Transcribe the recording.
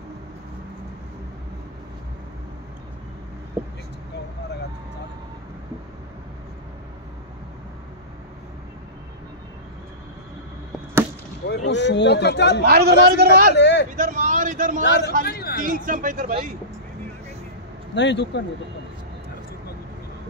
एक छक्का और मारेगा। मार इधर, मार इधर, मार इधर, मार इधर, मार। खाली तीन स्टंप है इधर भाई। नहीं, दुक्का नहीं, दुक्का नहीं।